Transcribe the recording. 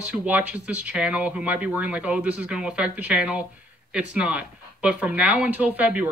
Who watches this channel who might be worrying like, oh, this is going to affect the channel, it's not. But from now until February,